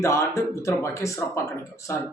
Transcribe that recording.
இந்த ஆண்டு புத்திர பாக்கியம் சிறப்பாக கிடைக்கும் சார்.